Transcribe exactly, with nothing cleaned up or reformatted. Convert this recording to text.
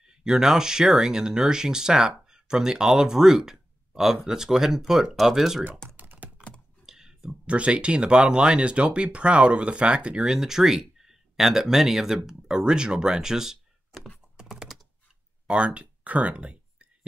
You're now sharing in the nourishing sap from the olive root of, let's go ahead and put, of Israel. Verse eighteen, the bottom line is don't be proud over the fact that you're in the tree and that many of the original branches aren't currently.